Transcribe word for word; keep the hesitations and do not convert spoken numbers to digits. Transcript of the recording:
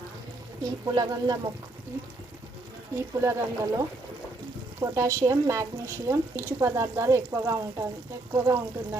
ఈ పులగంద మొక్క ఈ పులగందలో పొటాషియం, మ్యాగ్నీషియం, పీచు పదార్థాలు ఎక్కువగా ఉంటాయి ఎక్కువగా ఉంటుంది.